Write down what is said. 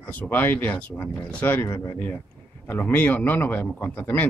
A sus bailes, a sus aniversarios, él venía a los míos, no nos vemos constantemente.